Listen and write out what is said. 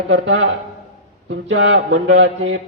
करता तुमच्या मंडळाचे.